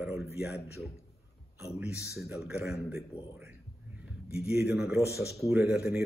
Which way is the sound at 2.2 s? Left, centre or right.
Centre.